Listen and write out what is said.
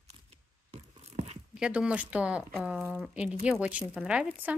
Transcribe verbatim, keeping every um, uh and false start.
Я думаю, что э, Илье очень понравится.